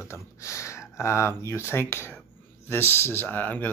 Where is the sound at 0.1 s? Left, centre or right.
Left.